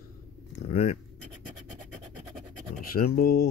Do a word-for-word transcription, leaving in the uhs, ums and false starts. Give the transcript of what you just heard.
All right. No symbol.